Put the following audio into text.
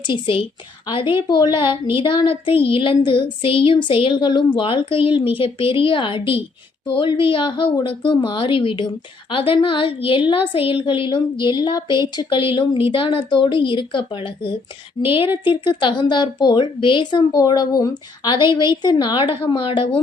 செய். அதே போல நிதானத்தை இழந்து செய்யும் செயல்களும் வாழ்க்கையில் மிக பெரிய அடி, தோல்வியாக உனக்கு மாறிவிடும். அதனால் எல்லா செயல்களிலும் எல்லா பேச்சுக்களிலும் நிதானத்தோடு இருக்க பழகு. நேரத்திற்கு தகுந்தாற்போல் வேஷம் போடவும் அதை வைத்து நாடகமாடவும்.